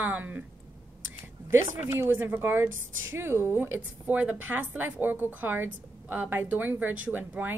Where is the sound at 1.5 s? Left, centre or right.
Right.